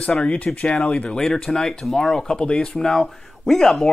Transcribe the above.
On our YouTube channel, either later tonight, tomorrow, a couple days from now. We got more.